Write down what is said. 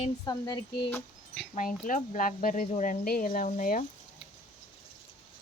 Friends అందరికీ మా ఇంట్లో బ్లాక్ బెర్రీ చూడండి ఎలా ఉన్నాయో.